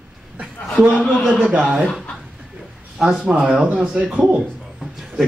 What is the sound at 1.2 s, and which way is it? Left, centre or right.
Speech, centre.